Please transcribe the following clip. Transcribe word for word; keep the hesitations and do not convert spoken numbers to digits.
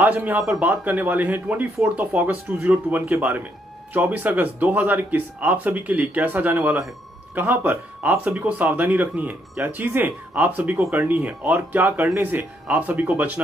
आज हम यहाँ पर बात करने वाले हैं twenty fourth of August two thousand twenty one के बारे में। चौबीस अगस्त दो हज़ार इक्कीस आप सभी के लिए कैसा जाने वाला है, कहां पर आप सभी को सावधानी रखनी है, क्या चीजें आप सभी को करनी है और क्या करने से आप सभी को बचना।